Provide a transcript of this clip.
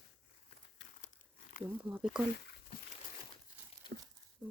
หยุมหัวไปก่อน